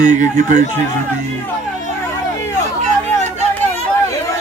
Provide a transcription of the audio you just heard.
Aqui pertinho de mim.